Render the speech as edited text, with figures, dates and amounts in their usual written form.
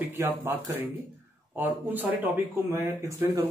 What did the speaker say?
की आप बात करेंगे और उन सारे टॉपिक को मैं एक्सप्लेन करूंगा।